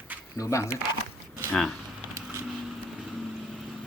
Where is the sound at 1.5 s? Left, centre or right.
Centre.